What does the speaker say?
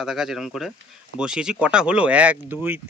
সাদা গাছ এরকম করে বসিয়েছি। কটা হলো? 1 2।